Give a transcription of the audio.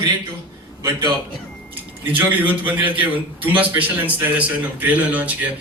Great. But ನಿಜವಾಗ್ಲೂ ಇವತ್ತು ಬಂದಿರೋದಕ್ಕೆ ಒಂದು ತುಂಬಾ ಸ್ಪೆಷಲ್ ಅನಿಸ್ತಾ ಇದೆ ಸರ್ ನಮ್ಮ ಟ್ರೇಲರ್ ಲಾಂಚ್ಗೆ.